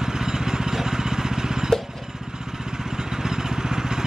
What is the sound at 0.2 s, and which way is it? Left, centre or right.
Vehicle, right.